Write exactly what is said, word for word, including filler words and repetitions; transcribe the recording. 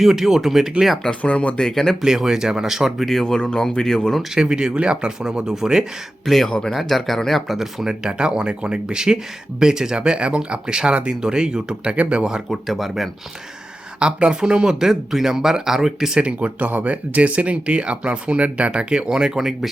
ভিডিওটি অটোমেটিকলি আপনার ফোনের মধ্যে এখানে প্লে হয়ে যাবে না। শর্ট ভিডিও বলুন, লং ভিডিও বলুন, সেই ভিডিওগুলি আপনার ফোনের মধ্যে উপরে প্লে হবে না, যার কারণে আপনাদের ফোনের ডাটা অনেক অনেক বেশি বেঁচে যাবে এবং আপনি সারাদিন ধরে ইউটিউবটাকে ব্যবহার করতে পারবেন। আপনার ফোনের মধ্যে দুই নাম্বার আরও একটি সেটিং করতে হবে, যে সেটিংটি আপনার ফোনের ডাটাকে অনেক অনেক বেশি।